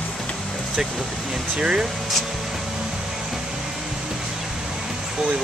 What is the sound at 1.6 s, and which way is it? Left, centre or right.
Speech, centre.